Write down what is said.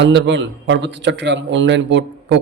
বান্দরবান পার্বত্য চট্টগ্রাম উন্নয়ন বোর্ড।